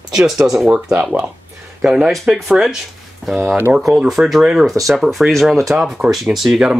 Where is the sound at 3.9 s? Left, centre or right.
Centre.